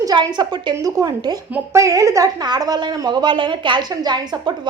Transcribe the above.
Joint support ఎందుకు అంటే 30 ఏళ్ళు దాటిన ఆడవాళ్ళైనా మగవాళ్ళైనా calcium joint support.